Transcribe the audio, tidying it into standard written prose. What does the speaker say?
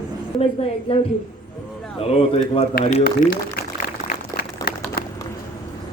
રમેશભાઈ એટલાવથી. ચાલો, તો એકવાર તાળીઓથી.